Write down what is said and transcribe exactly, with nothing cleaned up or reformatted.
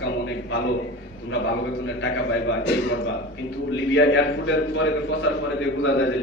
কাম অনেক ভালো, তোমরা ভালো বেতনের টাকা পাইবা, এই করবা। কিন্তু লিবিয়া এয়ারপোর্টের পরে পৌঁছার পরে দিয়ে বোঝা যায় যে।